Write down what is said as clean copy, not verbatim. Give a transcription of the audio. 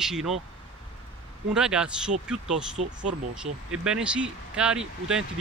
Vicino un ragazzo piuttosto formoso. Ebbene sì, cari utenti di